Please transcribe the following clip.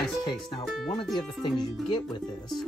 Nice case. Now, one of the other things you get with this